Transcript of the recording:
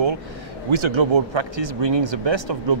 With a global practice, bringing the best of global.